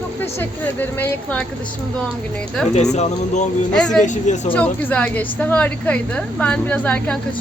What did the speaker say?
Çok teşekkür ederim. En yakın arkadaşımın doğum günüydü. Evet, Esra Hanım'ın doğum günü nasıl geçti diye soralım. Çok güzel geçti. Harikaydı. Ben biraz erken kaçıyorum.